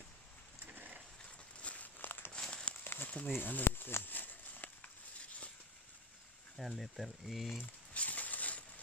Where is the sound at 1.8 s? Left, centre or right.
Left.